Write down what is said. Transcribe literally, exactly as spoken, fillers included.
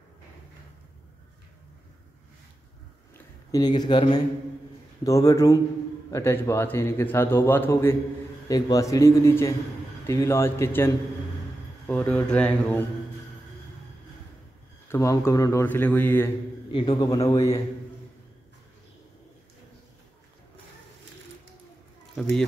यानी कि इस घर में दो bedroom attach bath है, यानी कि साथ दो बाथ हो गए, एक बाथ सीढ़ी के नीचे, TV lounge, kitchen और ड्राइंग रूम। तमाम कमरों डोर सीलिंग हुई है, ईंटों का बना हुआ ही है। अभी ये।